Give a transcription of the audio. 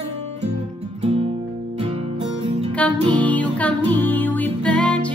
Caminho, caminho e pé.